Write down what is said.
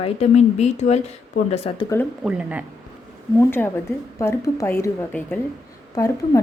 Vitamin B12 போன்ற சத்துக்களும் உள்ளன. மூன்றாவது பருப்பு பயிறு வகைகள். பருப்பு.